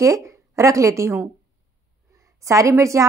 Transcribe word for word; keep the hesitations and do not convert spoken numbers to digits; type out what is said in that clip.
के रख लेती हूँ। सारी मिर्च यहाँ।